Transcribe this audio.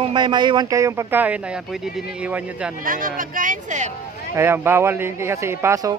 Kung may maiwan kayong pagkain, ayan, pwede din iiwan nyo dyan. Wala nga pagkain, sir. Ayan, bawal din kasi ipasok.